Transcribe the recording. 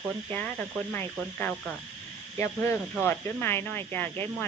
คนจ้า ทั้งคนใหม่คนเก่าก็อย่าเพิ่งถอดจดหมายน้อยจากยายม่วน